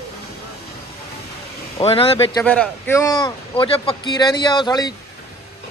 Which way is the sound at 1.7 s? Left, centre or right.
Centre.